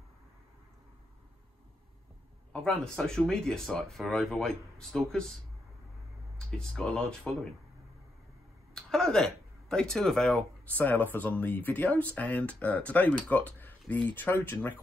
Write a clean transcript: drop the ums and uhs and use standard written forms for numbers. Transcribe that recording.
I run a social media site for overweight stalkers. It's got a large following. Hello there. Day two of our sale offers on the videos, and today we've got the Trojan Record.